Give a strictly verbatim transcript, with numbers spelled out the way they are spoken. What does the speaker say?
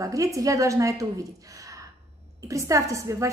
Греции, я должна это увидеть. И представьте себе, в